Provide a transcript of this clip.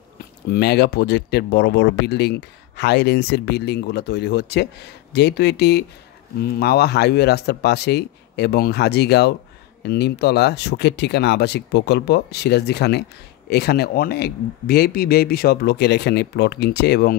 Mega প্রজেক্টের বড় বড় বিল্ডিং, হাই রেঞ্জের বিল্ডিংগুলো তৈরি হচ্ছে। যেহেতু এটি মাওয়া হাইওয়ে রাস্তার পাশেই এবং হাজীগাঁও নিমতলা সুখের ঠিকানা আবাসিক প্রকল্প সিরাজদিখানে, এখানে অনেক ভিআইপি সব লোকের এখানে প্লট কিনছে এবং